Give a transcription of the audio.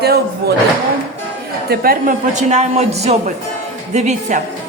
Це обводимо. Тепер ми починаємо дзьобик. Дивіться.